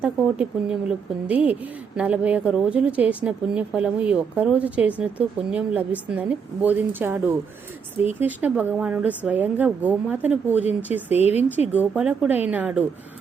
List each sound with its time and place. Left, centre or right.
0.0 s speech: centre
11.1 s speech: left
11.7 s speech: centre